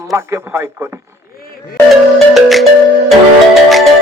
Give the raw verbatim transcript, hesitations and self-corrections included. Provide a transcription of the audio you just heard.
আল্লাহকে ভয় করি।